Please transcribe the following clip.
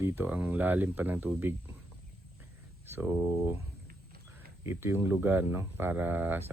Dito ang lalim pa ng tubig. So ito yung lugar, no, para sa